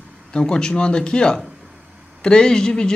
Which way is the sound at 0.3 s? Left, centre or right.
Centre.